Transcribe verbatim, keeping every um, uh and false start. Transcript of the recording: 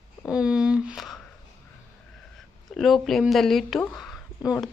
Low ಫ್ಲೇಮ್ದಲ್ಲಿಟ್ಟು ನೋಡಿ.